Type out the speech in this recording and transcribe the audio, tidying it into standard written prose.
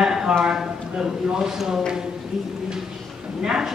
That part, but we also, we naturally.